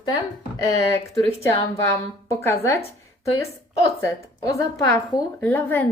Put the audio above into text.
Ten, który chciałam Wam pokazać, to jest ocet o zapachu lawendy.